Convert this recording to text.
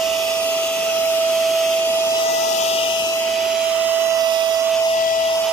(no speech)